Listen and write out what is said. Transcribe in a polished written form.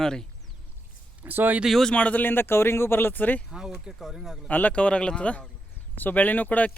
ಹಾಂ ರೀ. ಸೊ ಇದು ಯೂಸ್ ಮಾಡೋದ್ರಿಂದ ಕವರಿಂಗು ಬರ್ಲತ್ತದ ರೀ? ಹಾಂ, ಓಕೆ, ಕವರಿಂಗ್ ಆಗ್ಲತ್ತ. ಎಲ್ಲ ಕವರ್ ಆಗ್ಲತ್ತದ. ಸೊ ಬೆಳೆನೂ ಕೂಡ.